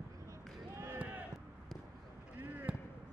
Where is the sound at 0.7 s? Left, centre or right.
Right.